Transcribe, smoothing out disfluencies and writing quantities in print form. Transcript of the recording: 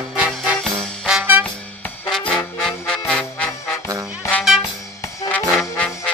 (no speech)